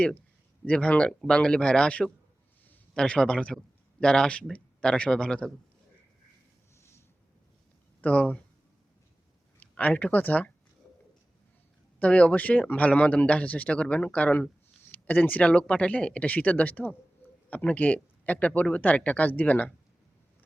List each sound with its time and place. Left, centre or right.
0.6 s speech: centre
8.0 s speech: centre
9.6 s speech: centre
11.9 s speech: centre